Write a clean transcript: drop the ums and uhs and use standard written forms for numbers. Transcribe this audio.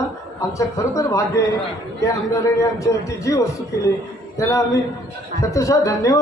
आमचं खरोखर भाग्य आहे की आमदारांनी आमच्यासाठी जी वस्तू केली त्याला आम्ही शतशः धन्यवाद.